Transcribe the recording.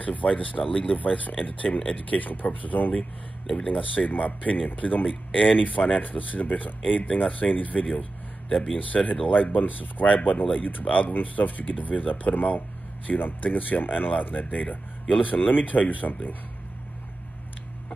Advice, it's not legal advice, for entertainment, educational purposes only. And everything I say is my opinion. Please don't make any financial decision based on anything I say in these videos. That being said, hit the like button, subscribe button, all that YouTube algorithm stuff so you get the videos I put them out. See what I'm thinking, see I'm analyzing that data. Yo, listen, let me tell you something.